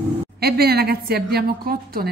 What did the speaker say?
Ebbene ragazzi, abbiamo cotto.